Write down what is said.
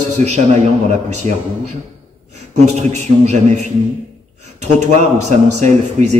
Se chamaillant dans la poussière rouge, construction jamais finie, trottoir où s'amoncellent fruits et